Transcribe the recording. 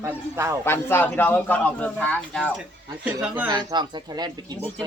ปั่นเช้า ปั่นเช้าพี่น้องเอ้ย ก่อนออกเดินทางเจ้า มันคืออาหารท้องใส่แคลนไปกินบุฟเฟ่